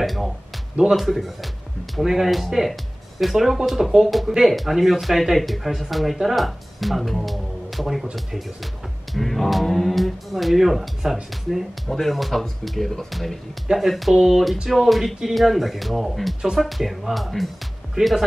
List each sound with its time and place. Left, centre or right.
0.0 s speech: centre
9.1 s speech: centre
18.0 s speech: right